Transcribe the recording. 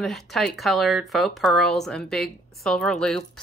Tight colored faux pearls and big silver loops.